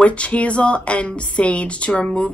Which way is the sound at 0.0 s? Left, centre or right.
Left.